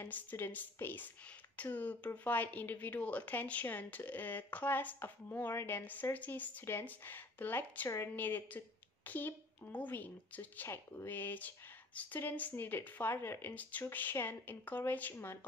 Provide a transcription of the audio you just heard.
And student space. To provide individual attention to a class of more than 30 students, the lecturer needed to keep moving to check which students needed further instruction, encouragement,